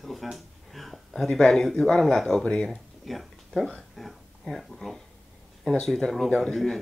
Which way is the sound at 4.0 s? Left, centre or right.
Centre.